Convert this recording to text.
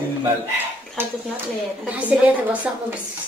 الملح. تحط في نقل. أنا حاسه ان هي هتبقى صعبة بس.